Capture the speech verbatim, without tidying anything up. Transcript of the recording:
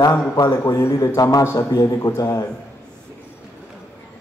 Yangu pale kwenye lile tamasha pia niko tayari.